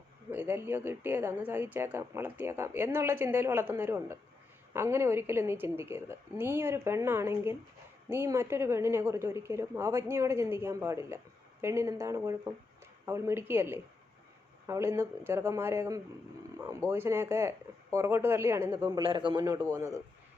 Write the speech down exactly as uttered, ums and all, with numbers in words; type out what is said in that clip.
ഇതല്ലയോ കിട്ടിയത്, അങ്ങ് സഹിച്ചേക്കാം, വളർത്തിയേക്കാം എന്നുള്ള ചിന്തയിൽ വളർത്തുന്നവരുമുണ്ട്. അങ്ങനെ ഒരിക്കലും നീ ചിന്തിക്കരുത്. നീ ഒരു പെണ്ണാണെങ്കിൽ നീ മറ്റൊരു പെണ്ണിനെക്കുറിച്ച് ഒരിക്കലും അവജ്ഞയോടെ ചിന്തിക്കാൻ പാടില്ല. പെണ്ണിനെന്താണ് കുഴപ്പം? അവൾ മിടുക്കിയല്ലേ? അവളിന്ന് ചെറുക്കന്മാരെയൊക്കെ ബോയ്സിനെയൊക്കെ പുറകോട്ട് തള്ളിയാണ് ഇന്ന് പെൺപിള്ളേരൊക്കെ മുന്നോട്ട് പോകുന്നത്.